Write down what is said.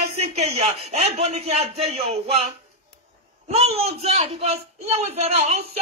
Sinke ya, ẹbọ ni khian de yọ owa. No wonder, because iran wẹ Vera, ọ si